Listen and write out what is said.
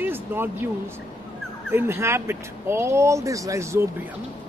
These nodules inhabit all this rhizobium.